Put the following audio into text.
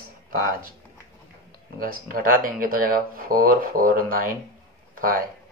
5 घटा देंगे तो हो जाएगा 4495।